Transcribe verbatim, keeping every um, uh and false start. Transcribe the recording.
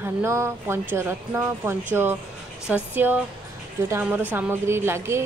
ଧାନ, ପଞ୍ଚରତ୍ନ, ପଞ୍ଚଶସ୍ୟ, ଯେଉଁଟା ଆମର ସାମଗ୍ରୀ ଲାଗେ।